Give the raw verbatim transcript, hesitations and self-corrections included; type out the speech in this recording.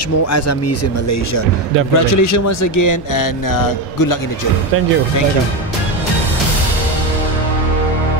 More S M Es in Malaysia. Definitely. Congratulations once again, and uh, good luck in the journey. Thank you. Thank you.